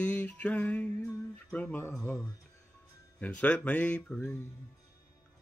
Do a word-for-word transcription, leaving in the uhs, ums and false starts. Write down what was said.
These chains from my heart and set me free.